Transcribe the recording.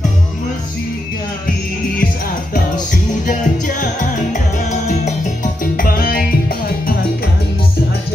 Masih gadis atau sudah janda, baik katakan saja.